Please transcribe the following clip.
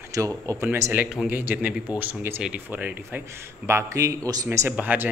जो ओपन में सेलेक्ट होंगे, जितने भी पोस्ट होंगे 84 और 85, बाकी उसमें से बाहर जाएंगे।